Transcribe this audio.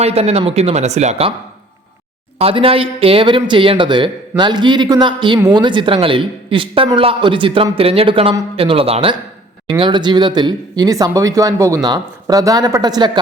തന്നെ നമുക്കിന്ന് മനസ്സിലാക്കാം. അതിനായി ഏവരും ചെയ്യേണ്ടത് നൽകിയിരിക്കുന്ന ഈ മൂന്ന് ചിത്രങ്ങളിൽ ഇഷ്ടമുള്ള ഒരു ചിത്രം തിരഞ്ഞെടുക്കണം എന്നുള്ളതാണ്. നിങ്ങളുടെ ജീവിതത്തിൽ ഇനി സംഭവിക്കുവാൻ പോകുന്ന പ്രധാനപ്പെട്ട ചില